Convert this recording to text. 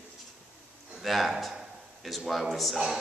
That is why we celebrate.